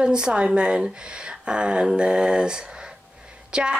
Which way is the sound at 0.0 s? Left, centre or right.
Centre.